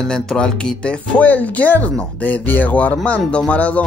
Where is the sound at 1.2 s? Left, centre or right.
Left.